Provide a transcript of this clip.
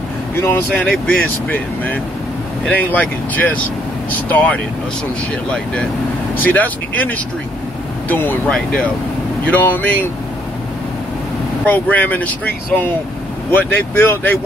You know what I'm saying? They been spitting, man. It ain't like it just started or some shit like that. See, that's the industry doing right there. You know what I mean? Programming the streets on what they build, they.